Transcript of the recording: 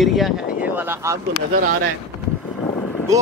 Area है ये वाला आपको नजर आ रहा है।